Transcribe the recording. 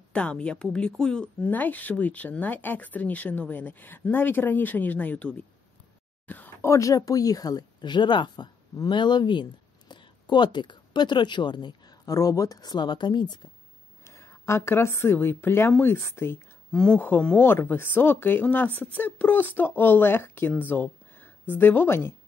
Там я публікую найшвидше, найекстреніші новини, навіть раніше, ніж на Ютубі. Отже, поїхали. Жирафа, Меловін, Котик, Петро Чорний, робот Слава Камінська. А красивий, плямистий мухомор високий у нас це просто Олег Кінзов. Здивовані?